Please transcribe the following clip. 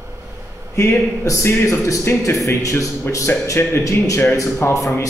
Here, a series of distinctive features which set Aegean cherries apart from